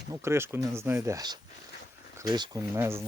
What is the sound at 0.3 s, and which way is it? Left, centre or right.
Speech, right.